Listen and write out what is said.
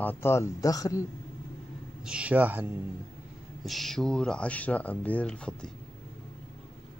أعطال داخل الشاحن الشور 10 أمبير الفضي.